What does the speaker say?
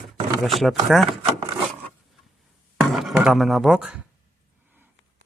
Zaślepkę. Odkładamy na bok.